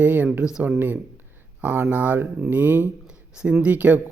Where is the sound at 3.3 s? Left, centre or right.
Centre.